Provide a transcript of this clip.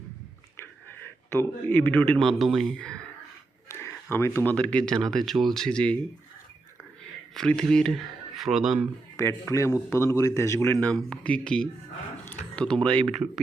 তো এই ভিডিওটির মাধ্যমে আমি তোমাদেরকে জানাতে চলছি যে পৃথিবীর প্রধান পেট্রোলিয়াম উৎপাদনকারী দেশগুলির নাম কি কি। তো তোমরা এই